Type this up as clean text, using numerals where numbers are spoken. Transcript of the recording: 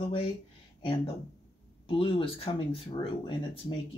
The way, and the blue is coming through and it's making.